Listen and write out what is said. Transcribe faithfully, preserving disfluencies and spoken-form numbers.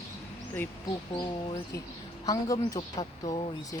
또 이쁘고 여기 황금 조팝도 이제.